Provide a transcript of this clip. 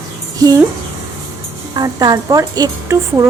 হিং, আর তারপর একটু ফোড়ন।